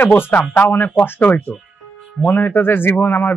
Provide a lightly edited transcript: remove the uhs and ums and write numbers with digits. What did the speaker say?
বসতাম, তাও অনেক কষ্ট হইতো, মনে হইতো যে জীবন আমার।